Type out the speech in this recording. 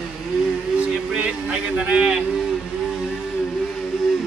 Siempre hay que tener.